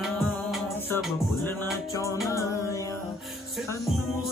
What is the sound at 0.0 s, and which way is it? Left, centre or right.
Music, centre.